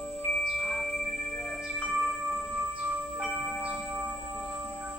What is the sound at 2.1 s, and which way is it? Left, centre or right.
Tubular bells, centre.